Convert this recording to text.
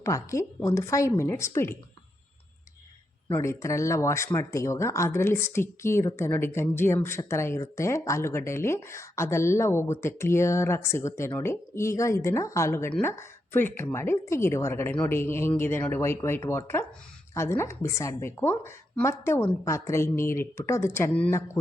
ಹಾಕಿ ಒಂದು 5 ಮಿನಿಟ್ಸ್ ಬಿಡಿ. ನೋಡಿ, ಈ ಥರ ಎಲ್ಲ ವಾಶ್ ಮಾಡಿ ತೆಗೆಯುವಾಗ ಅದರಲ್ಲಿ ಸ್ಟಿಕ್ಕಿ ಇರುತ್ತೆ ನೋಡಿ, ಗಂಜಿ ಅಂಶ ಥರ ಇರುತ್ತೆ ಆಲೂಗಡ್ಡೆಯಲ್ಲಿ, ಅದೆಲ್ಲ ಹೋಗುತ್ತೆ, ಕ್ಲಿಯರಾಗಿ ಸಿಗುತ್ತೆ ನೋಡಿ. ಈಗ ಇದನ್ನು ಆಲೂಗಡ್ಡೆನ ಫಿಲ್ಟ್ರ್ ಮಾಡಿ ತೆಗೀರಿ ಹೊರಗಡೆ. ನೋಡಿ ಹೆಂಗಿದೆ ನೋಡಿ, white white water, ಅದನ್ನು ಬಿಸಾಡಬೇಕು. ಮತ್ತು ಒಂದು ಪಾತ್ರೆಯಲ್ಲಿ ನೀರಿಟ್ಬಿಟ್ಟು ಅದು ಚೆನ್ನಾಗಿ.